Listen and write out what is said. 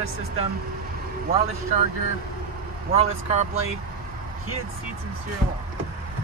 System, wireless charger, wireless CarPlay, heated seats and steering wheel.